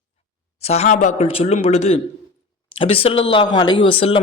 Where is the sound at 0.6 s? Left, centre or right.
Left.